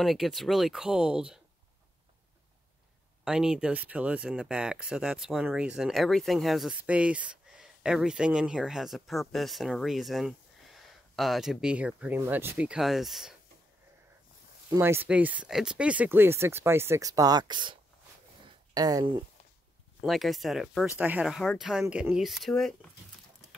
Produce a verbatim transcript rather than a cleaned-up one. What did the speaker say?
When it gets really cold, I need those pillows in the back. So that's one reason. Everything has a space. Everything in here has a purpose and a reason uh, to be here pretty much, because my space, it's basically a six by six box. And like I said, at first I had a hard time getting used to it.